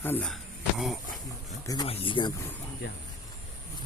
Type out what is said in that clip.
ဟုတ်လားဟောဘယ်မှာရေကန်ဘုံ။